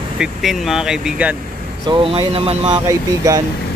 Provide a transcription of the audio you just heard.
15 mga kaibigan. So ngayon naman mga kaibigan,